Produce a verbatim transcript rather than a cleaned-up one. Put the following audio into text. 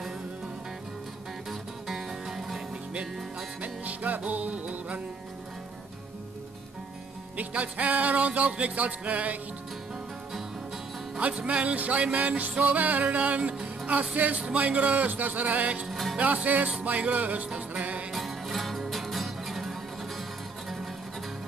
Denn ich bin als Mensch geboren, nicht als Herr und auch nichts als Knecht. Als Mensch ein Mensch zu werden, das ist mein größtes Recht, das ist mein größtes Recht.